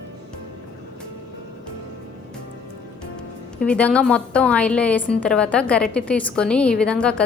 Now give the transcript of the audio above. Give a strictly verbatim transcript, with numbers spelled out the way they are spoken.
ఈ విధంగా మొత్తం ఆయిల్లో వేసిన తర్వాత గరిటె తీసుకొని ఈ విధంగా.